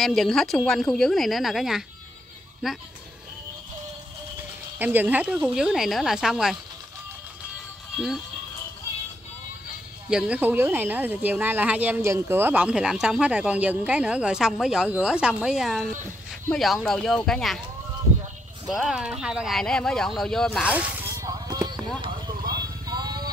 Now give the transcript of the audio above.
Em dừng hết xung quanh khu dưới này nữa nè cả nhà. Đó. Em dừng hết cái khu dưới này nữa là xong rồi. Dừng cái khu dưới này nữa thì chiều nay là hai chị em dừng cửa bọng thì làm xong hết rồi, còn dừng cái nữa rồi xong mới dọn rửa xong mới dọn đồ vô cả nhà. Bữa 2-3 ngày nữa em mới dọn đồ vô em mở. Đó.